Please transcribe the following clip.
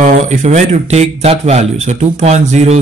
If I were to take that value, so 2.0.